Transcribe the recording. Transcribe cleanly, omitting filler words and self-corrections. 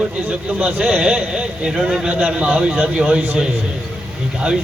જગદંબા છે એ રણ મેદાનમાં આવી જતી હોય છે, એ આવી.